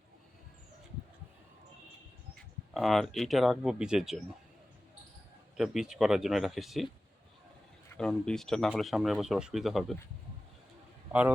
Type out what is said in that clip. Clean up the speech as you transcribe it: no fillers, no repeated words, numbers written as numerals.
আর এইটা রাখবো বীজের জন্য, এটা বীজ করার জন্য রাখেছি, কারণ বীজটা না হলে সামনের বছর অসুবিধা হবে। আরও।